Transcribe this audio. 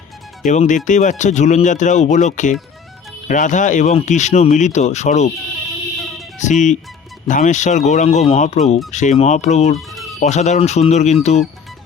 এবং দেখতেই পাচ্ছ ঝুলন যাত্রা উপলক্ষে রাধা এবং কৃষ্ণ মিলিত স্বরূপ শ্রী ধামেশ্বর গৌরাঙ্গ মহাপ্রভু, সেই মহাপ্রভুর অসাধারণ সুন্দর কিন্তু।